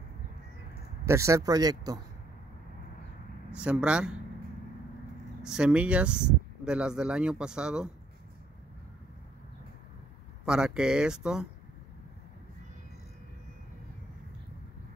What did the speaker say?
Tercer proyecto: sembrar semillas de las del año pasado para que esto